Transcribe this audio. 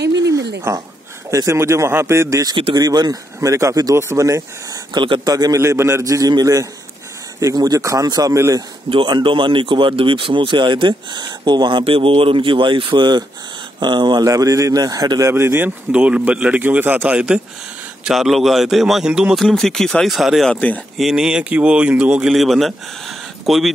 ही नहीं मिलेगा। हाँ, ऐसे मुझे वहाँ पे देश की तकरीबन मेरे काफ़ी दोस्त बने, कलकत्ता के मिले, बनर्जी जी मिले, एक मुझे खान साहब मिले जो अंडमान निकोबार द्वीप समूह से आए थे। वो वहाँ पे वो और उनकी वाइफ वहाँ लाइब्रेरियन है, हेड लाइब्रेरियन, दो लड़कियों के साथ आए थे, 4 लोग आए थे। वहाँ हिंदू मुस्लिम सिख ईसाई सारे आते हैं, ये नहीं है कि वो हिंदुओं के लिए बना है, कोई भी।